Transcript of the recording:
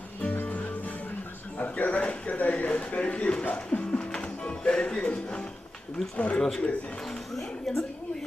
А таке, знаєш, таке, так, як перепілка. Перепілочка. Відпла трошки.